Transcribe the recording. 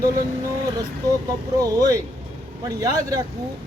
આંદોલનનો રસ્તો કપરો હોય, પણ યાદ રાખવું.